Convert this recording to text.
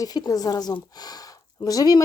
Фітнес заразом. Живі.